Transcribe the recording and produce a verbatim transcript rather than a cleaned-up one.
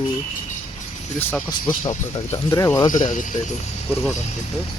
ಇಲ್ಲಿ ಸಾಕಷ್ಟು bus operate ಆಗುತ್ತೆ. ಅಂದರೆ ಒಳಗಡೆ ಆಗುತ್ತೆ ಇದು ಕುರುಗೋಡು ಅಂದ್ಬಿಟ್ಟು.